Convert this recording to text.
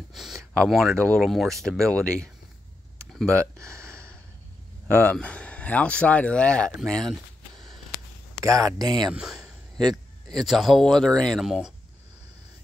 I wanted a little more stability. But outside of that, man, god damn, it's a whole other animal.